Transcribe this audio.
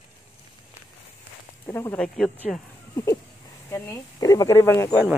Kanang ko kay cute siya. Kani? Kani ba nga kuan ba?